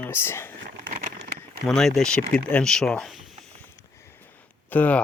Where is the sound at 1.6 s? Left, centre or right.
Centre.